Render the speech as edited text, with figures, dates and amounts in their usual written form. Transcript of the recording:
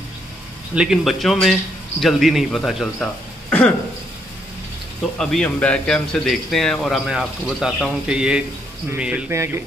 लेकिन बच्चों में जल्दी नहीं पता चलता। तो अभी हम बैक कैम से देखते हैं और अब मैं आपको बताता हूँ कि ये मेल हैं कि।